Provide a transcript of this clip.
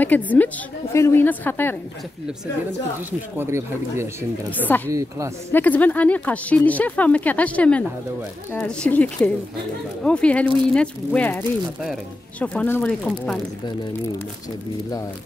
ما كتزمتش وفيها لوينات خطيرين. حتى في اللبسه ديالها ما كتجيش مش quadrillée بحال ديك ديال 20 درهم. صح. كتجي classe. لا كتبان انيقه، الشيء اللي شافها ما كيعطيش ثمنها. هذا واعر. هادشي اللي كاين. وفيها لوينات واعرين. خطيرين. شوفوا أنا نوريكم rose، باناني، معتدلة.